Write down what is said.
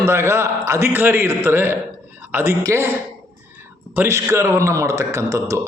ಅಂದಾಗ ಅಧಿಕಾರಿ ಇರ್ತಾರೆ, ಅದಕ್ಕೆ ಪರಿಷ್ಕಾರವನ್ನು ಮಾಡ್ತಕ್ಕಂಥದ್ದು.